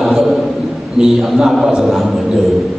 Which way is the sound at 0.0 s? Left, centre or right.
Centre.